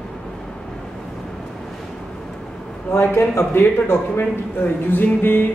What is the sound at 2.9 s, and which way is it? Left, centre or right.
A man's voice, left.